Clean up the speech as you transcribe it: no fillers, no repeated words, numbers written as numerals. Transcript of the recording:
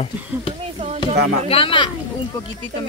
Cama. Cama, un poquitito.